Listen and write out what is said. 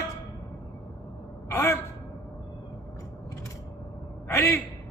Arms. Ready?